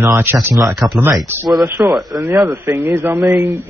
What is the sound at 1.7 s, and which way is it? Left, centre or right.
Speech, right.